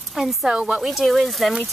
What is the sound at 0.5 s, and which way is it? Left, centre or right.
Speech, centre.